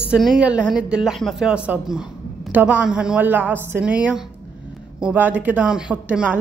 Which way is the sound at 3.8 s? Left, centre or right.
Centre.